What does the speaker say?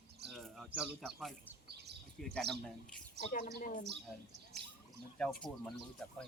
เออเอาเจ้ารู้จักค่อย ค่อยชื่ออาจารย์ดำเนิน อาจารย์ดำเนิน เออ เหมือนเจ้าพูดมันรู้จักค่อย